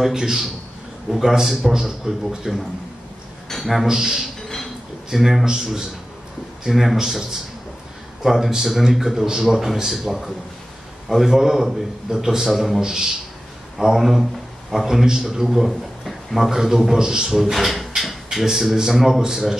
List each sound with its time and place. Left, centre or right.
0.0 s a man's voice: centre
3.8 s a man's voice: centre
12.8 s a man's voice: centre
16.4 s a man's voice: centre
17.5 s speech: centre